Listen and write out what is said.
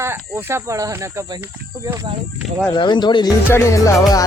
ઓછા પડે હે નકર પછી શું કેવું કાળું? હવે રવિન થોડી રીત ચડી ને એટલે હવે.